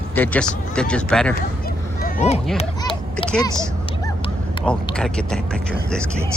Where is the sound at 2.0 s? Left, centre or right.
Left.